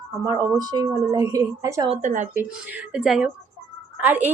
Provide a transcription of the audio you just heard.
আমার অবশ্যই ভালো লাগে, আর সবার তো লাগবেই। তো যাই হোক, আর এই।